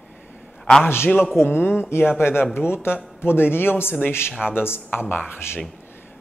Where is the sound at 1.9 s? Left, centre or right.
Left.